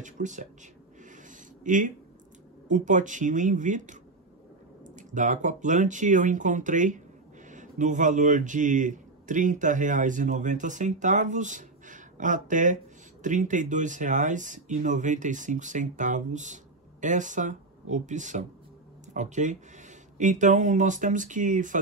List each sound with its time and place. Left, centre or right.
0.0 s speech: right
1.1 s a sound: right
2.7 s speech: right